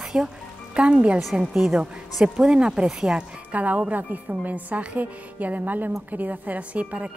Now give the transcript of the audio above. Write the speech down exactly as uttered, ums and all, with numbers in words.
Cambia el sentido, se pueden apreciar. Cada obra dice un mensaje y además lo hemos querido hacer así para que